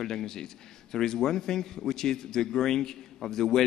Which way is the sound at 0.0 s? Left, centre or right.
Centre.